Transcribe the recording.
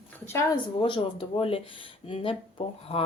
Хоча зволожував доволі непогано.